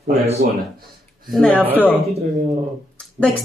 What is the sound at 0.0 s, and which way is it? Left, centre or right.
Speech, right.